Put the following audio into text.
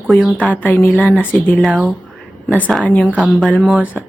Ko yung tatay nila na si Dilaw. Nasaan yung kambal mo?